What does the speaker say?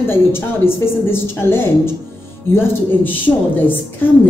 That your child is facing this challenge, you have to ensure there is calmness.